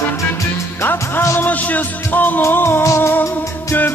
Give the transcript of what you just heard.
Qapanmışız onun.